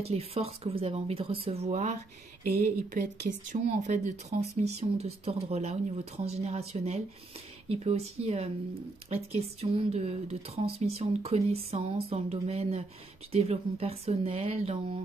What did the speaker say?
Les forces que vous avez envie de recevoir, et il peut être question en fait de transmission de cet ordre-là au niveau transgénérationnel. Il peut aussi être question de transmission de connaissances dans le domaine du développement personnel, dans